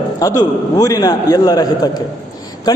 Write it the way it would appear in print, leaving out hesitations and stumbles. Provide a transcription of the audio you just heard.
ಅದು ಊರಿನ ಎಲ್ಲರ ಹಿತಕ್ಕೆ.